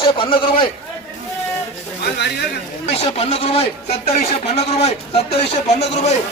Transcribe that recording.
50 रुपये, 2750 रुपये, 2750 रुपये, 2750 रुपये.